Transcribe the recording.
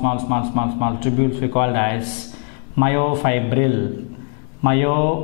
Small tubules we called as myofibril.